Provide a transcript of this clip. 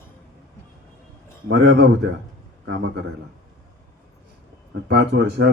मर्यादा होत्या कामं करायला. आणि 5 वर्षात.